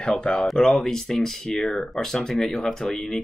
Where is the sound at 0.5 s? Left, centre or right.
Centre.